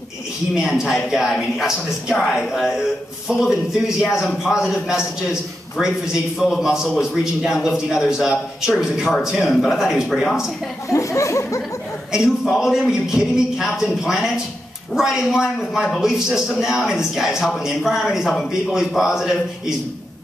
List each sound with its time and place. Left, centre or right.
0.6 s a man's voice: centre
10.9 s a sound: left
12.1 s a man's voice: centre